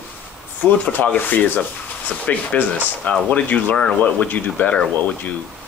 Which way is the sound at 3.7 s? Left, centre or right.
Centre.